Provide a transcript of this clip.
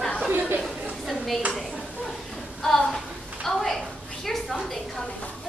It's amazing. Oh wait, I hear something coming.